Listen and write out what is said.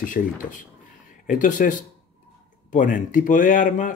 Casilleritos. Entonces ponen tipo de arma.